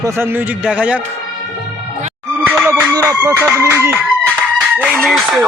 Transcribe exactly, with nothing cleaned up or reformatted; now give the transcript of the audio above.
প্রসাদ music দেখা যাক। শুরু করলো বন্ধুরা প্রসাদ মিউজিক এই মুহূর্তে।